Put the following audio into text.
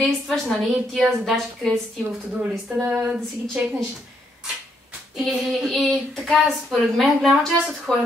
Действаш, нали, тия задачки, където си ти в to-do листа, да си ги чекнеш. И така, според мен, голяма част от хората